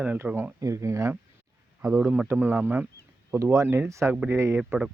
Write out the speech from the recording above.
நெல் ரகம் இருக்குங்க. அதோடு மட்டும் இல்லாமல் பொதுவாக நெல் சாகுபடியில் ஏற்பட.